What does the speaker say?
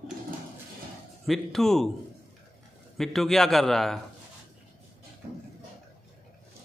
मिट्ठू, मिट्ठू क्या कर रहा है?